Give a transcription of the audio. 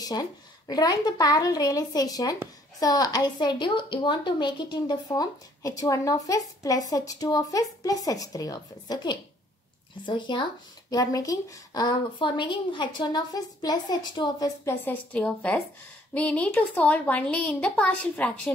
Drawing the parallel realization. So I said you want to make it in the form h1 of s plus h2 of s plus h3 of s. Okay. So here we are making, for making h1 of s plus h2 of s plus h3 of s, we need to solve only in the partial fraction.